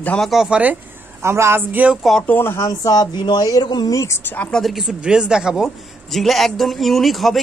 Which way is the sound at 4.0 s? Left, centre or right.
Left.